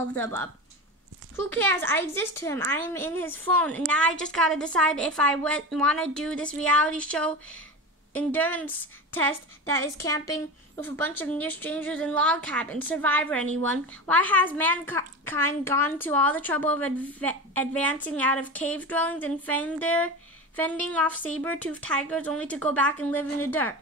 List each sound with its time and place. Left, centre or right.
0.1 s a woman's voice: centre
1.5 s a woman's voice: centre